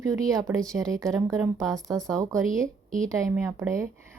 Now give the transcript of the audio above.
Puree આપણે જ્યારે ગરમ ગરમ પાસ્તા સર્વ કરીએ એ ટાઈમે આપણે.